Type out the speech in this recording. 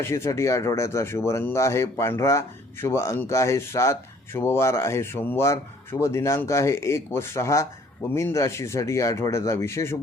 राशीसाठी या आठवड्याचा शुभ रंग आहे पांढरा, शुभ अंक आहे 7, शुभवार आहे सोमवार, शुभ दिनांक आहे 1 व 6 व मीन राशीसाठी या आठवड्याचा विशेष.